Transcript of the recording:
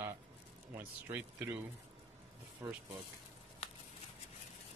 Went straight through the first book.